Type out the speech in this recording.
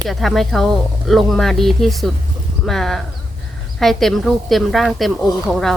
จะทำให้เขาลงมาดีที่สุดมา ให้เต็มรูปเต็มร่างเต็มองค์ของเรา